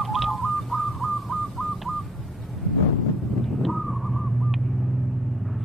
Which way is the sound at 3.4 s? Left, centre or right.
Centre.